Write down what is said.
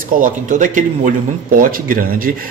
Coloquem todo aquele molho num pote grande.